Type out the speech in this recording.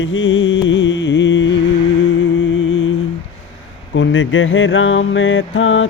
ही। কোন গেহরামে।